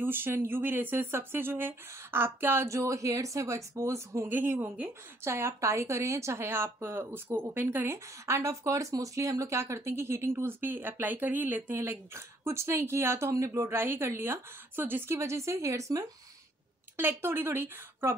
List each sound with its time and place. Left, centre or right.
0.0 s a woman's voice: right
4.3 s a woman's voice: right
15.1 s a woman's voice: right
16.9 s a woman's voice: right